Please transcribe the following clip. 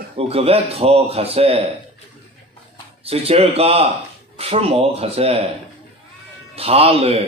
U küve tho khasü, sücherüka khrümo khasü, thalü.